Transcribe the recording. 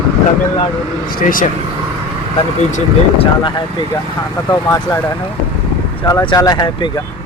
Tamil Nadu registration కనిపించింది. చాలా హ్యాపీగా అన్నతో మాట్లాడాను, చాలా చాలా హ్యాపీగా.